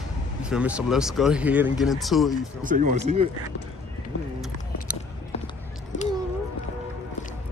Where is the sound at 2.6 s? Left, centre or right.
Centre.